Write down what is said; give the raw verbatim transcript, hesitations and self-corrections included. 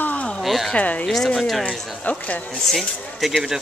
Oh, okay. Yeah, it's about yeah, yeah, yeah. tourism. Okay. And see, take a bit of.